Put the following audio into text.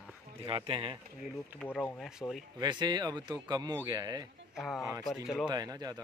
दिखाते हैं। विलुप्त बोल रहा हूँ मैं, सॉरी। वैसे अब तो कम हो गया है। हाँ, पर चलो। होता है ना ज़्यादा।